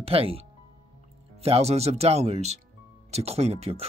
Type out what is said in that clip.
Pay thousands of dollars to clean up your